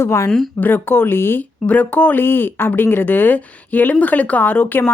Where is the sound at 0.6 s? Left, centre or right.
Left.